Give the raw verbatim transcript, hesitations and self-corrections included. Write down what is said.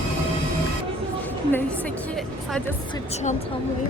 Neyse ki sadece sırt çantamlayım.